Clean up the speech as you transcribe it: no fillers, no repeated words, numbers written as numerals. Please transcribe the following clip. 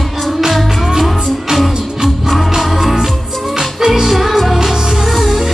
飞向我的心。